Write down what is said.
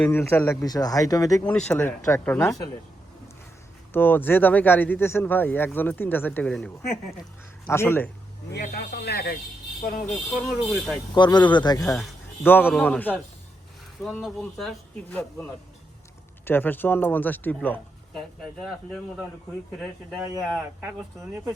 Engine 4,20,000, হাইটোমেটিক 19 সালের tractor না? 19 সালের। তো যে দামে গাড়ি দিতেছেন ভাই, একজনে তিনটা চারটে করে নিব আসলে। নিয়ে তারা চলে একাই কর্মের উপরে থাক। কর্মের উপরে থাকে, হ্যাঁ, দোয়া করবো মানুষ। 5450 টিপলক বোনাট। ট্যাফের 5450 টি ব্লক। এটা আসলে মোটামুটি খুবই ফ্রেশ। এটা ইয়া কাগজটা নিয়ে।